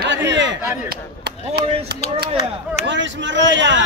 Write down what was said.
Not here. Where is Mariah? Where is Mariah?